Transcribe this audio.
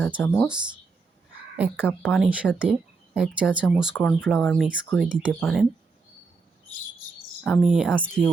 চামচ। 1 কাপ পানির সাথে 1 চা চামচ কর্নফ্লাওয়ার মিক্স করে দিতে পারেন। আমি আজকে।